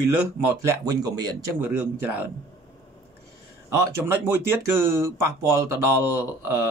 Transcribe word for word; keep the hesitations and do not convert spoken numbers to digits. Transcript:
លើសមកធ្លាក់វិញក៏មានអញ្ចឹងវារឿងច្រើន។ អចំណុចមួយទៀតគឺប៉ះពាល់ទៅដល់